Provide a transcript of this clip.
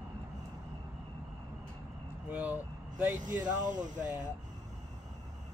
Well, they did all of that.